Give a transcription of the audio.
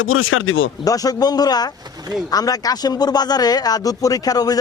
পুরস্কার দিব। দর্শক বন্ধুরা, আমরা কাশিমপুর বাজারে দুধ পরীক্ষার অভিযান।